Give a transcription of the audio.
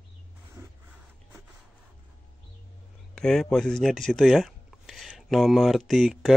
Oke, posisinya di situ ya. Nomor 3.